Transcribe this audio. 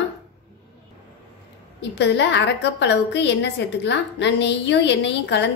இப்போ இதில் அரை கப் அளவுக்கு எண்ணெய் சேர்த்துக்கலாம். நான் நெய்யும் எண்ணெயும் கலந்து